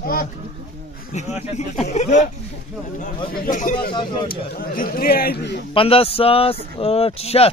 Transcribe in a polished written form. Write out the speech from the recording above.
15,800۔